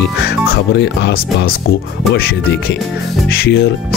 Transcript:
खबरें आसपास को अवश्य देखें। शेयर।